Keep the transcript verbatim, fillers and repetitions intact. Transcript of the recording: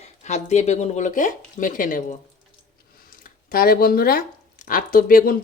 হাত দিয়ে বেগুনগুলোকে মেখে নেব। তাহলে বন্ধুরা, আর তো বেগুন।